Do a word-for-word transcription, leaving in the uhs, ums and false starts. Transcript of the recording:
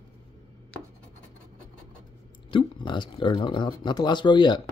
Two, last, or no, not, not the last row yet.